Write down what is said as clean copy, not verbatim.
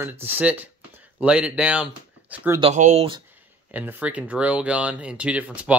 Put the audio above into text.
It to sit, laid it down, screwed the holes, and the freaking drill gun in two different spots.